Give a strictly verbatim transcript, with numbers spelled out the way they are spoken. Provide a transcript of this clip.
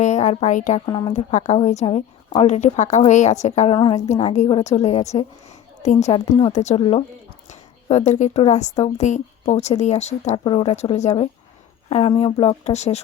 আর বাড়িটা এখন আমাদের ফাঁকা হয়ে যাবে। অলরেডি ফাঁকা হয়েই আছে, কারণ অনেকদিন আগেই ওরা চলে গেছে, তিন চার দিন হতে চললো। তো ওদেরকে একটু রাস্তা অবধি পৌঁছে দিয়ে আসি, তারপরে ওরা চলে যাবে। আর আমিও ব্লগটা শেষ।